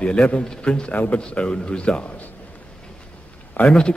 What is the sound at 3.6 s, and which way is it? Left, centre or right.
Speech, left.